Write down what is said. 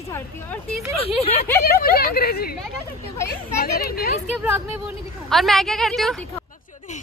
झाड़ती हूँ और तीसरी मुझे अंग्रेजी। मैं क्या करती हूँ भाई, मैं क्या करती हूँ? इसके ब्लॉग में वो नहीं दिखा। और मैं क्या करती हूँ?